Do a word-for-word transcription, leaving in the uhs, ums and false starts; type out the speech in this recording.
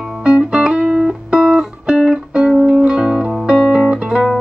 (no speech)